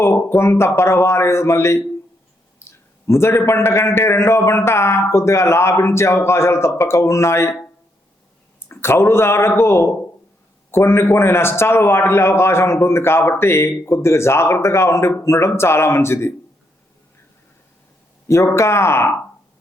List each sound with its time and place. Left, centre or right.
0.0 s a man's voice: left
8.7 s a man's voice: left
18.3 s a man's voice: left